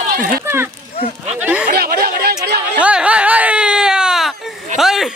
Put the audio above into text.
Hi, hi, hi. Hi.